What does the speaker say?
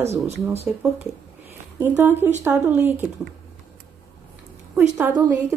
Azuis, não sei porquê. Então, aqui o estado líquido. O estado líquido.